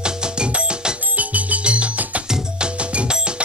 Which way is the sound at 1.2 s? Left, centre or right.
Right.